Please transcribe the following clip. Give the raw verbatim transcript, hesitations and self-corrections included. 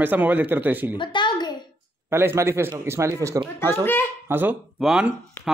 हमेशा मोबाइल देखते रहते हो इसीलिए। बताओगे? पहले स्माइली फेस करो, स्माइली फेस करो, हंसो हंसो, वन। हाँ।